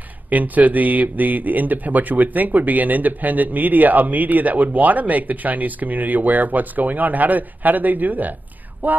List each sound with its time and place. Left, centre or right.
0.3 s speech: right